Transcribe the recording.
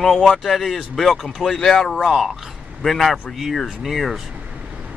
Know what that is? Built completely out of rock. Been there for years and years.